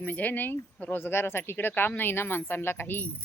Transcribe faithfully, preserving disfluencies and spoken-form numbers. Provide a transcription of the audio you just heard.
म्हणजे हे नाही, रोजगारासाठी इकडं काम नाही ना माणसांना काही.